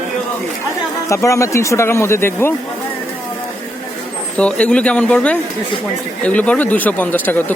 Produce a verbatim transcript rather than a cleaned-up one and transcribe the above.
তারপর আমরা তিনশো টাকার মধ্যে দেখব। তো এগুলো কেমন পড়বে? এগুলো পড়বে দুশো পঞ্চাশ টাকা। তো।